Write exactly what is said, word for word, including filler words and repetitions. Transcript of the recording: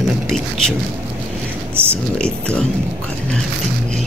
Ng picture. So, ito ang mukha natin ngayon.